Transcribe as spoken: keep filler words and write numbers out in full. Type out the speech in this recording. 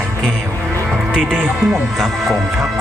แก้ว ที่ได้ร่วมกับกองทัพ